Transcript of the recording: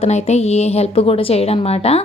అతనైతే ఏ హెల్ప్ కూడా చేయడనమాట.